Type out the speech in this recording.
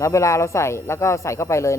นะเวลาเราใส่แล้วก็ใส่เข้าไปเลย